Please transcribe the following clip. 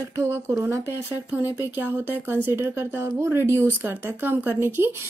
होगा, कोरोना पे इफेक्ट होने पे क्या होता है, कंसिडर करता है और वो रिड्यूस करता है, कम करने की।